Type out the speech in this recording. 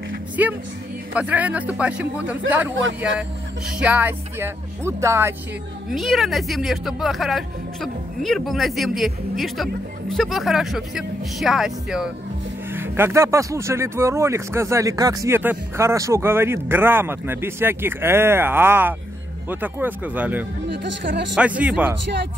Всем поздравляю с наступающим годом, здоровья, счастья, удачи, мира на земле, чтобы было хорошо, чтобы мир был на земле и чтобы все было хорошо, все счастье. Когда послушали твой ролик, сказали, как Света хорошо говорит, грамотно, без всяких а. Вот такое сказали. Ну это ж хорошо. Спасибо.